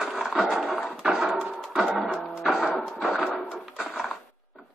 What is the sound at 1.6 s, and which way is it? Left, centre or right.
Music, centre.